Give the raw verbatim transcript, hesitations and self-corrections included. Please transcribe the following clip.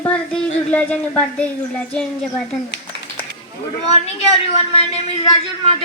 Bharat देश घडला, ज्यांनी भारत देश घडला. जय हिंद, जय भारत. धन्यवाद. Good morning, everyone. My name is Rajur.